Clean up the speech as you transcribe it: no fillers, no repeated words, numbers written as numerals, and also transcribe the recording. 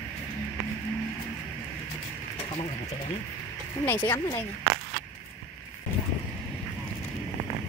Có bóng đèn sưởi ấm. Bóng đèn sưởi ấm ở đây nè.